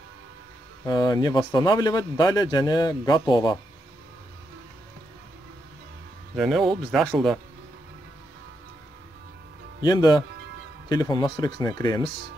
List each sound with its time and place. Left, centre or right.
0.8 s speech: centre
6.3 s speech: centre
9.8 s speech: centre